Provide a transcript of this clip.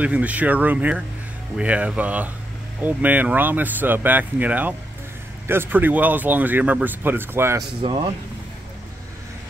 Leaving the showroom here, we have old man Ramus backing it out. Does pretty well as long as he remembers to put his glasses on.